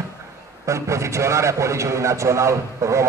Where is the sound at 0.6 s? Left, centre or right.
Right.